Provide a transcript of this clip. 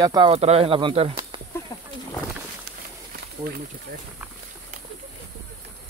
Ya está otra vez en la frontera. Uy, mucho pez.